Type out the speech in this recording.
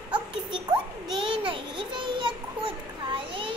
और किसी को दे नहीं रही है, खुद खा ले।